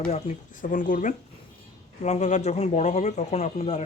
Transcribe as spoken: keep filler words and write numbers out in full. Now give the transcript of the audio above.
আপনি প্রতিস্থাপন করবেন। লঙ্কা গাছ যখন বড় হবে তখন আপনাদের।